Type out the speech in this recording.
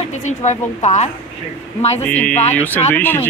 Certeza a gente vai voltar, mas assim, vale E o sanduíche.